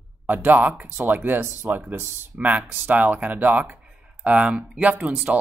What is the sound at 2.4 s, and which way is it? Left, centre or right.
Speech, right.